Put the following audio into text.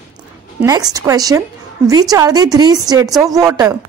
Next question, which are the three states of water?